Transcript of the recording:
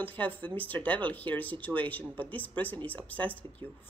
Don't have Mr. Devil here situation, but this person is obsessed with you.